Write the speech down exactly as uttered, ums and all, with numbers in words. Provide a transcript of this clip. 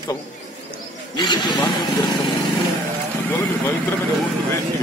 మీ దగ్గర బాధ్యత చేస్తాము. అందువల్ల మీరు పవిత్రమైన ఓట్లు వేసి.